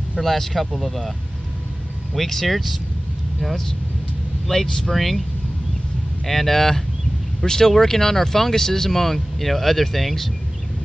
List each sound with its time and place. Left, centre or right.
0.2 s speech: centre
2.1 s speech: centre
4.5 s speech: centre
6.2 s speech: centre